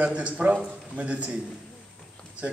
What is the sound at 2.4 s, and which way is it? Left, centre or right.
Speech, right.